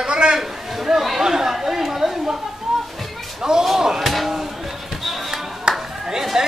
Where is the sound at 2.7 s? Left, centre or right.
Centre.